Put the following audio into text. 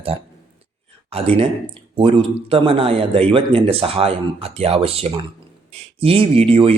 അതിന് ഒരു ഉത്തമനായ ദൈവജ്ഞന്റെ സഹായം അത്യാവശ്യമാണ്. ഈ വീഡിയോയിൽ.